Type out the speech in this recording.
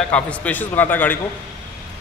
काफ़ी स्पेशियस बनाता है गाड़ी को।